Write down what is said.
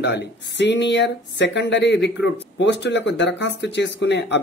ఉండాలి. Senior secondary recruit పోస్టులకు దరఖాస్తు చేసుకునే.